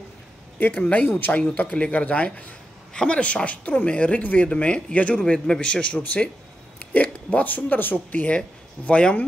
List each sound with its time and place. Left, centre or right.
0.6 s speech: left
1.3 s speech: centre
1.6 s speech: left
4.5 s speech: left
8.4 s speech: left